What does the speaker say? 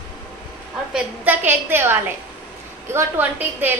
పెద్ద కేక్ తేవాలి. ఇగో 20కి.